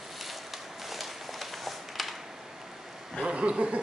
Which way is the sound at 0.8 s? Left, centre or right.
Centre.